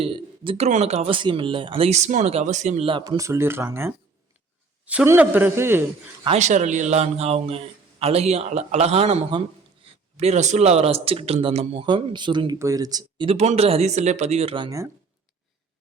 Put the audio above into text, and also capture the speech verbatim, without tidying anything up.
திக்ரு உனக்கு அவசியம் இல்லை, அந்த இஸ்மு உனக்கு அவசியம் இல்லை அப்படின்னு சொல்லிடுறாங்க. சொன்ன பிறகு ஆயிஷா ரலியல்லாஹு அன்ஹா அவங்க அழகிய அழ அழகான முகம், அப்படியே ரசூல்லாவை ரசிச்சுக்கிட்டு இருந்த அந்த முகம் சுருங்கி போயிருச்சு. இது போன்ற ஹதீஸிலே பதிவிடுறாங்க.